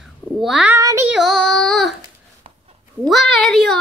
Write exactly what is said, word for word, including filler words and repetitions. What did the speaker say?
Wario! Wario!